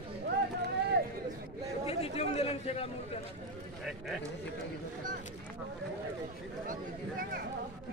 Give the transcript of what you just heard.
ते ठेवून दिलं.